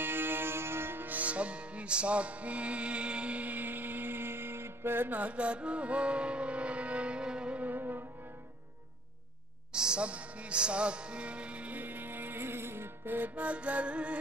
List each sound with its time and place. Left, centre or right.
0.0 s music: right
1.1 s music: right
3.4 s music: right
5.1 s music: right
7.7 s music: right
9.7 s music: right
11.8 s music: right
13.3 s music: right